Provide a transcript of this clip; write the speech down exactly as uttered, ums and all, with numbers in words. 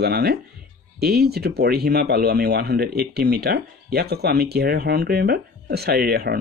জানানে? এই যিটো পৰিসীমা পালোঁ আমি one hundred eighty metre, ইয়াক আকৌ আমি কিহেৰে হৰণ কৰিম এবাৰ? চাৰিৰে হৰণ।